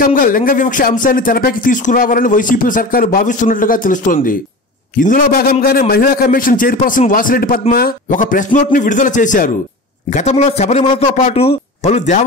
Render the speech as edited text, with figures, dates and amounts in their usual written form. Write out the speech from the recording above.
లింగ వివక్ష అంశాన్ని తెరపైకి తీసుకురావాలని వైసీపీ సర్కారు భావిస్తున్నట్లుగా తెలుస్తోంది. ఇందులో భాగంగానే మహిళా కమిషన్ చైర్పర్సన్ వాసిరెడ్డి పద్మ ఒక ప్రెస్ నోట్ ని విడుదల చేశారు. గతంలో శబరిమలతో పాటు పలు